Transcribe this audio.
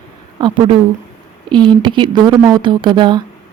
అప్పుడు ఈ ఇంటికి దూరం అవుతావు కదా.